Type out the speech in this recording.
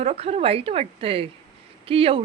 खरोखर वाईट वाटतंय की.